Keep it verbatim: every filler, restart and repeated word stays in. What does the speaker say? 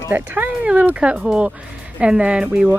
That tiny little cut hole, and then we will